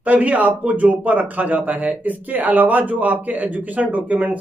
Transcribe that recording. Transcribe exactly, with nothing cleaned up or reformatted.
तभी आपको जॉब पर रखा जाता है। इसके अलावा जो आपके एजुकेशन डॉक्यूमेंट्स।